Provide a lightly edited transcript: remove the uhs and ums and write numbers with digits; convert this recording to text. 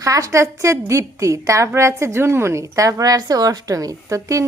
First আসছে দীপ্তি, তারপরে আছে জুনমণি, তারপরে আসছে অষ্টমী। তো তিন।